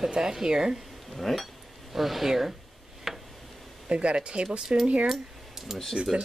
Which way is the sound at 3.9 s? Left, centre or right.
Right.